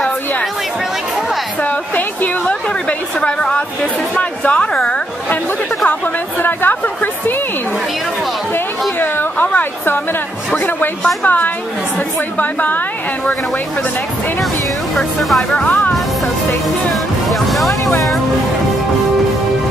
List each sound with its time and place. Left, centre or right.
1.6 s a sound: left
3.2 s speech: centre
6.4 s speech: left
9.0 s a sound: left
11.2 s a woman's voice: left
15.0 s speech: centre
15.5 s a woman's voice: left
17.3 s music: centre